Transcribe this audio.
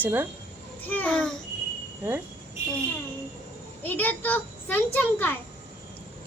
না? হ্যাঁ। হ্যাঁ। এটা তো সান চমকায়।